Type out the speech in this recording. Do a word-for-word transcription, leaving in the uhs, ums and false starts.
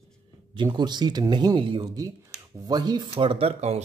जिनको सीट नहीं मिली होगी वही फर्दर काउंसलिंग।